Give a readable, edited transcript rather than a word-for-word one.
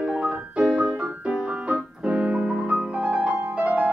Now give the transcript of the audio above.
(no speech)